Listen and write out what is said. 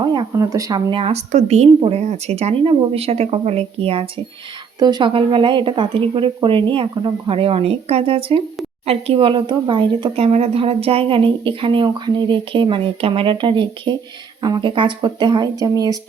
এখনও তো সামনে আস্ত দিন পড়ে আছে, জানি না ভবিষ্যতে কপালে কী আছে। তো সকালবেলায় এটা তাড়াতাড়ি করে করে নিই, এখনও ঘরে অনেক কাজ আছে। আর কি বলতো, বাইরে তো ক্যামেরা ধরার জায়গা নেই, এখানে ওখানে রেখে মানে ক্যামেরাটা রেখে আমাকে কাজ করতে হয়। যে আমি।